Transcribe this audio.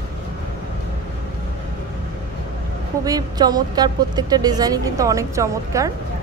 খুবই চমৎকার, প্রত্যেকটা ডিজাইনই কিন্তু অনেক চমৎকার।